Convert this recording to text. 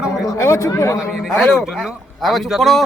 এবার চুপ করো। আমি এনেছি ওর জন্য। একবার চুপ করো।